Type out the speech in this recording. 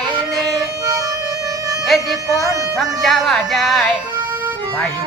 એને એથી કોણ સમજાવા જાય ભાઈ?